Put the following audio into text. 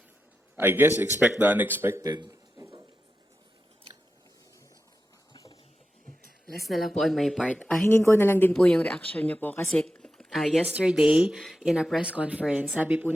I guess expect the unexpected. Last na lang po on my part. Hingin ko na lang din po yung reaction niyo po kasi yesterday in a press conference, sabi po